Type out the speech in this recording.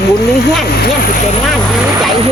บุญอยู่เฮือน เฮือนสิเป็นงานดีใจ